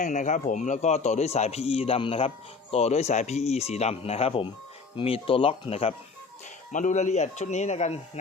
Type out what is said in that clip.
งนะครับผมแล้วก็ต่อด้วยสาย PE ดำนะครับ ต่อด้วยสาย PE สีดำนะครับผมมีตัวล็อกนะครับ มาดูรายละเอียดชุดนี้นะกัน